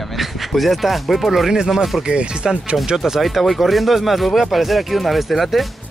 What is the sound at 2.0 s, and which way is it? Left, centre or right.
Speech, right.